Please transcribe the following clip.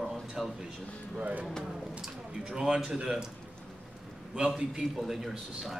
On television. Right. You're drawn to the wealthy people in your society.